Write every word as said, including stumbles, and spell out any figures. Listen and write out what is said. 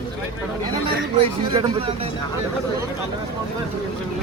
എങ്ങനെയുണ്ടായിരുന്നു പ്രേക്ഷകരായിട്ടിരുന്ന്?